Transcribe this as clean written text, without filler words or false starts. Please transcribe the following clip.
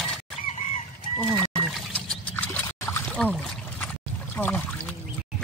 អូអូអូ។